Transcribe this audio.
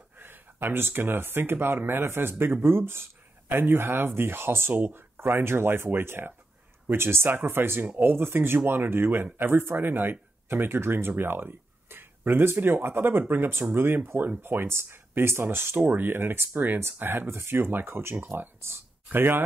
I'm just gonna think about and manifest bigger boobs. And you have the hustle, grind your life away camp, which is sacrificing all the things you want to do and every Friday night to make your dreams a reality. But in this video, I thought I would bring up some really important points based on a story and an experience I had with a few of my coaching clients. Hey guys.